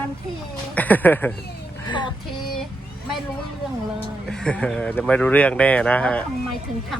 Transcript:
ที โทษทีไม่รู้เรื่องเลย จะไม่รู้เรื่องแน่นะฮะ แล้วทำไมถึงทำ